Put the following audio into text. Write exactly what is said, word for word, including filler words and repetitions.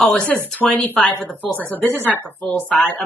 Oh, it says twenty-five for the full size. So this is not the full size.